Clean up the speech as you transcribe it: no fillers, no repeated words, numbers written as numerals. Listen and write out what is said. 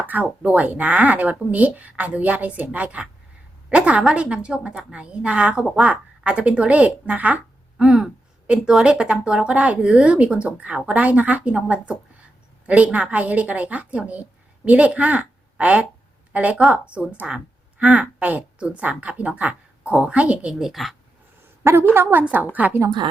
เข้าด้วยนะ ในวันพรุ่งนี้อนุญาตให้เสี่ยงได้ค่ะ และถามว่าเลขนำโชคมาจากไหนนะคะเขาบอกว่าอาจจะเป็นตัวเลขนะคะ เป็นตัวเลขประจำตัวเราก็ได้ หรือมีคนส่งข่าวก็ได้นะคะ พี่น้องวันศุกร์ เลขหน้าไพ่ให้เลขอะไรคะเที่ยวนี้มีเลข5 8อะไรก็03 5803ค่ะพี่น้องค่ะ ขอให้เฮงๆเลยค่ะ มาดูพี่น้องวันเสาร์ค่ะ พี่น้องค่ะ